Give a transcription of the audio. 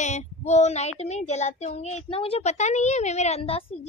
वो नाइट में जलाते होंगे, इतना मुझे पता नहीं है, मैं मेरे अंदाज से।